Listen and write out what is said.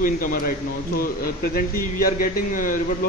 Incomer right now. So presently we are getting river.